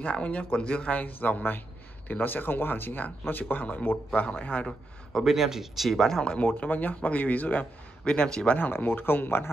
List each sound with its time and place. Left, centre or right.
0.0 s speech: left
5.2 s speech: centre
6.4 s speech: left
8.0 s speech: centre
8.5 s speech: left